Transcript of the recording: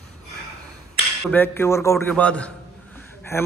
तो बैक के वर्कआउट के बाद।